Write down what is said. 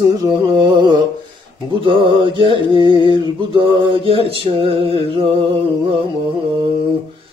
Sıra. Bu da gelir, bu da geçer, ağlama.